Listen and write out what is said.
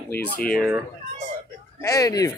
Bentley's here. And you've